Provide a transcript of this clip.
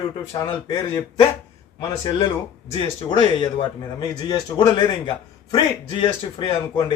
YouTube channel పేరు చెప్తే మన చెల్లెలు జిఎస్టీ కూడా వేయదు వాటి మీద. మీకు జిఎస్టీ కూడా లేదు, ఇంకా free, GST free అనుకోండి.